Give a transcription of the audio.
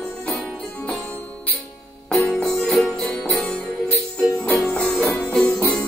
(no speech)